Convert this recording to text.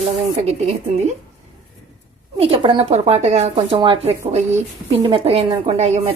ఇంకా గట్టిగా అవుతుంది. మీకు ఎప్పుడన్నా పొరపాటుగా కొంచెం వాటర్ ఎక్కువ అయ్యి పిండి మెత్తగా అయిందనుకోండి, అయ్యో.